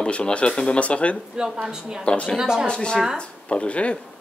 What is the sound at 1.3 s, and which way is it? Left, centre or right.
Speech, centre.